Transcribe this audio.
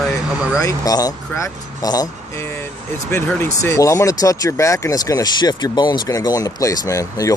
On my right, cracked. And it's been hurting since. Well, I'm going to touch your back and it's going to shift. Your bone's going to go into place, man. And you'll